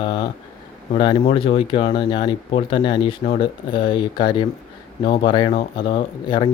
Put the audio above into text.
നമ്മുടെ അനുമോൾ ചോദിക്കുകയാണ്, ഞാനിപ്പോൾ തന്നെ അനീഷിനോട് ഈ കാര്യം നോ പറയണോ അതോ ഇറങ്ങി.